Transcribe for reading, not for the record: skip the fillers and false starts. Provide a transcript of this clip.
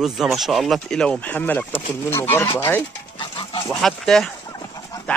الوزه ما شاء الله تقيلة ومحمله، بتاكل منه برضه اهي. وحتى.